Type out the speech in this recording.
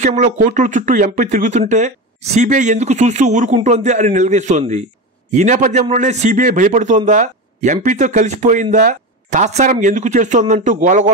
విషయంలో కోర్టుల చుట్టూ ఎంపీ తిరుగుతుంటే సిబిఐ ఎందుకు చూస్తూ ఊరుకుంటోంది అని నిలదీస్తోంది. ఈ నేపథ్యంలోనే సిబిఐ భయపడుతోందా, ఎంపీతో కలిసిపోయిందా, తాత్సారం ఎందుకు చేస్తోందంటూ గోలగోల.